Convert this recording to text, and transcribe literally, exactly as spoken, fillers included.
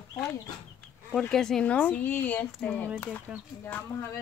Pollos. Porque si no... Sí, este... Vamos a ver de acá. Ya vamos a ver.